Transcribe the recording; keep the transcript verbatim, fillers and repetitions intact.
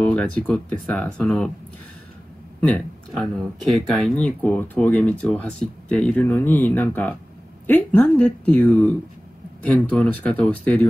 が事故ってさ、そのね、あの軽快にこう峠道を走っているのに、なんかえ、なんでっていう転倒の仕方をしている。